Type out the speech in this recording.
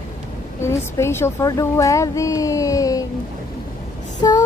Ini special for the wedding. So.